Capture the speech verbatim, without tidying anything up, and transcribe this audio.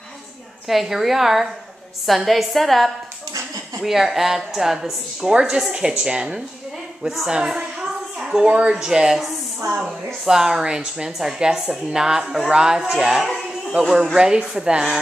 Okay, here we are. Sunday setup. We are at uh, this gorgeous kitchen with some gorgeous Flowers. flower arrangements. Our guests have not arrived yet, but we're ready for them.